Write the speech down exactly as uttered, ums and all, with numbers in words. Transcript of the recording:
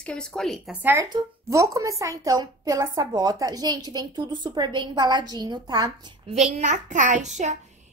Que eu escolhi, tá certo? Vou começar, então, pela essa bota. Gente, vem tudo super bem embaladinho, tá? Vem na caixa.